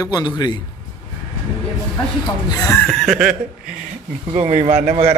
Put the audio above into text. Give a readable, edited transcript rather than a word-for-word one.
कौन दुख रही? न्यू मेरी माँ ने मगर।